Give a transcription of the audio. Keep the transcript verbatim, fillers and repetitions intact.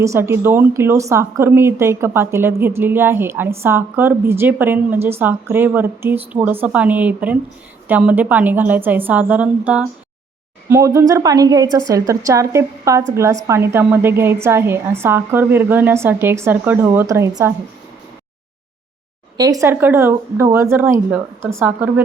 साठी दोन किलो साखर मी इथे एका पातेल्यात घेतलेली आहे आणि साखर भिजेपर्यंत म्हणजे साखरेवरती थोडंसं पाणी येईपर्यंत त्यामध्ये पाणी घालायचं आहे. साधारणतः मोजून जर पाणी घ्यायचं असेल तर चार ते पाच ग्लास पाणी त्यामध्ये घ्यायचं आहे आणि साखर विरघळण्यासाठी एकसारखं ढवळत राहायचं आहे. एकसारखं ढव ढवळत जर राहिलं तर साखर विर.